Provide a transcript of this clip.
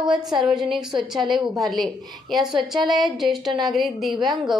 सार्वजनिक शौचालय उभारले. या शौचालयात ज्येष्ठ नागरिक, दिव्यांग.